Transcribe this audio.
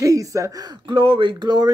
Jesus. Glory, glory.